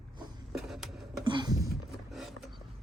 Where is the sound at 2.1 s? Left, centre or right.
Centre.